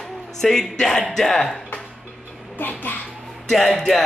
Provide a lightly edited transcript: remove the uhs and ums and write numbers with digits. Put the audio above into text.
Say dada. Dada. Dada.